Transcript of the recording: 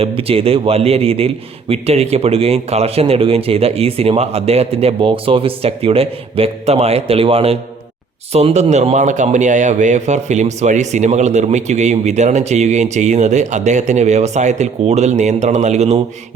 Dub ചെയ്ത് വലിയ രീതിയിൽ വിറ്റഴിക്കപ്പെടുകയും കളക്ഷൻ നേടുകയും ചെയ്ത ഈ സിനിമ അദ്ദേഹത്തിന്റെ ബോക്സ് ഓഫീസ് ശക്തിയുടെ വ്യക്തമായ തെളിവാണ്. സ്വന്തം നിർമ്മാണ കമ്പനിയായ വേഫെറർ ഫിലിംസ് വഴി സിനിമകൾ നിർമ്മിക്കുകയും വിതരണം ചെയ്യുകയും ചെയ്യുന്നത് അദ്ദേഹത്തിന് വ്യവസായത്തിൽ കൂടുതൽ നിയന്ത്രണം നൽകുന്നു.